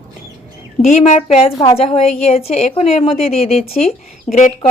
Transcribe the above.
ডিম আর পেঁয়াজ ভাজা হয়ে গিয়েছে। এখন এর মধ্যে দিয়ে দিচ্ছি গ্রেট।